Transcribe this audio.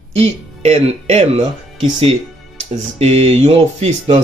INM, ki se yon ofis nan.